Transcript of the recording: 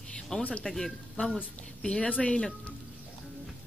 Vamos al taller, vamos, tijeras e hilo.